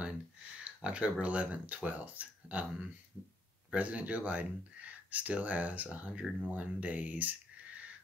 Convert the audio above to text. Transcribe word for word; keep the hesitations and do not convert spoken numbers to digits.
October eleventh, twelfth. Um, President Joe Biden still has a hundred and one days.